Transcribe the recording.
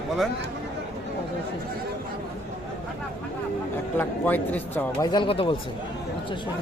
বলেন। 1,35,000 চাওয়া। ভাইজান কত বলছে?